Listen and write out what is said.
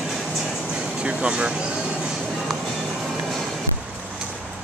Cucumber.